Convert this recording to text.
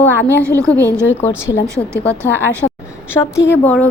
আমি আসলে খুব এনজয় করছিলাম সত্যি কথা। আর সব থেকে বড়।